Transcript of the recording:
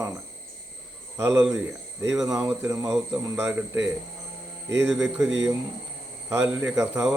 Hallelujah. ദൈവനാമത്തിന് മഹത്വമുണ്ടാകട്ടെ. ഏത് വ്യക്തിയും, ഹല്ലേലൂയ, കർത്താവ്.